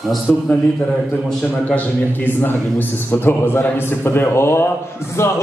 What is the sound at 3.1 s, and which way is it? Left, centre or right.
A man's voice, left.